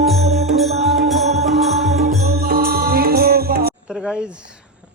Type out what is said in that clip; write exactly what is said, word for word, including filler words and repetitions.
तर गाईज.